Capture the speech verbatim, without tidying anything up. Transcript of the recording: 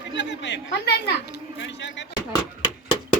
પંદર ના.